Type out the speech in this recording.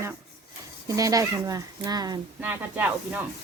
เนาะเป็นได้เพิ่นว่าหน้า หน้ากระเจ้าพี่น้อง